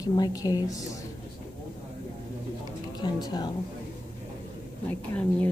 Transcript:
In my case, I can't tell. Like I'm